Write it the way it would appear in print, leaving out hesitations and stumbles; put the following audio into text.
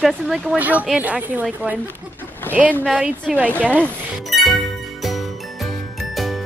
Dressing like a 1-year-old and acting like one. And Maddie too, I guess.